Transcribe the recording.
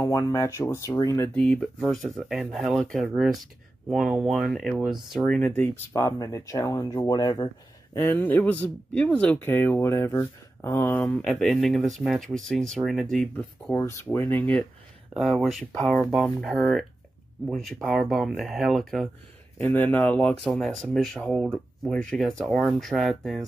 One match, it was Serena Deeb versus Angelica Risk 1-on-1. It was Serena Deeb's 5-minute challenge or whatever, and it was okay or whatever. At the ending of this match, we seen Serena Deeb, of course, winning it, where she powerbombed her when she powerbombed Angelica, and then locks on that submission hold where she gets the arm trapped and